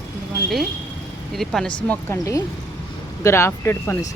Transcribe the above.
ఇదిగోండి, ఇది పనస మొక్క అండి, గ్రాఫ్టెడ్ పనస.